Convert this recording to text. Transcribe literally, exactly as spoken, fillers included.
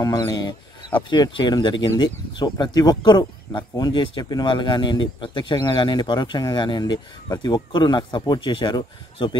మమ్మల్ని అప్రిషియేట్ చేయడం జరిగింది. సో ప్రతి ఒక్కరూ నాకు ఫోన్ చేసి చెప్పిన వాళ్ళు కానివ్వండి, ప్రత్యక్షంగా కానివ్వండి, పరోక్షంగా కానివ్వండి, ప్రతి ఒక్కరూ నాకు సపోర్ట్ చేశారు. సో.